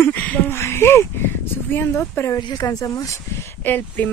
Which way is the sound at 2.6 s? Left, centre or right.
Left.